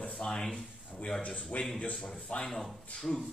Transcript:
Defined, and we are just waiting just for the final truth.